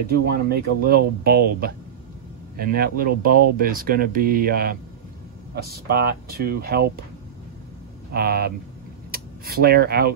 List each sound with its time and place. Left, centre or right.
0.2 s speech: right
8.1 s speech: right